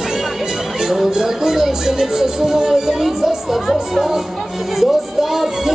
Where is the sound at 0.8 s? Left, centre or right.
Centre.